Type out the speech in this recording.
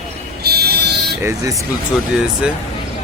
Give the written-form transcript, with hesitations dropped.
এই যে স্কুল ছুটি হয়েছে।